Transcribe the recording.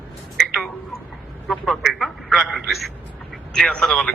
একটু রাখেন প্লিজ। জি, আসসালামু আলাইকুম।